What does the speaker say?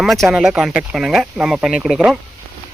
நம்ம சேனலை கான்டாக்ட் பண்ணுங்கள், நம்ம பண்ணி கொடுக்குறோம்.